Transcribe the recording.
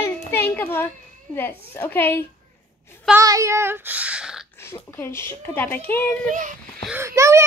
Think of this, okay? Fire. Okay, put that back in. Now we